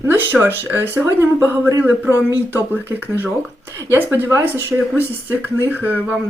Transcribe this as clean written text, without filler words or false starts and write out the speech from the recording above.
Ну що ж, сьогодні ми поговорили про мій топ легких книжок. Я сподіваюся, що якусь із цих книг вам